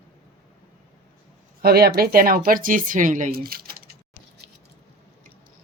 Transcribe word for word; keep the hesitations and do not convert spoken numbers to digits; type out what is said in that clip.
હવે આપણે તેના ઉપર ચીઝ છીણી લઈએ.